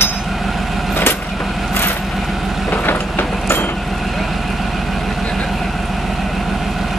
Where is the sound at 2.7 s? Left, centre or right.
Left.